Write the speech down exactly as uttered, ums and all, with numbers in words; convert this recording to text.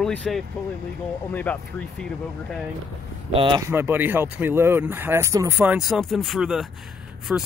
Totally safe, totally legal, only about three feet of overhang. Uh, my buddy helped me load, and I asked him to find something for the for.